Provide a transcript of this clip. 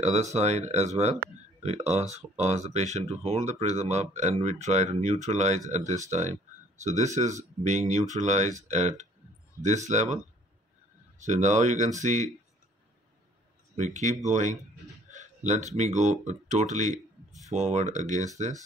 Other side as well. We ask the patient to hold the prism up and we try to neutralize at this time. So this is being neutralized at this level. So now you can see we keep going. Let me go totally forward against this.